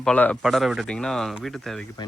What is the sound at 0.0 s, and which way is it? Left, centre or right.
Speech, centre.